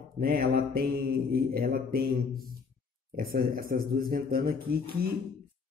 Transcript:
Né? Ela tem essas duas ventanas aqui que